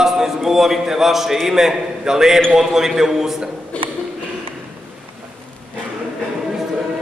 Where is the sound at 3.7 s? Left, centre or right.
Left.